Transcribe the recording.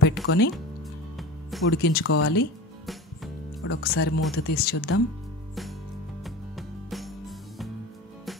పెట్టుకొని ఉడికించుకోవాలి. ఇప్పుడు ఒకసారి మూత తీసి చూద్దాం.